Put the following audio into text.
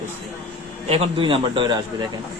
এখন 2 নাম্বার ডয়ারে আসবে, দেখেন।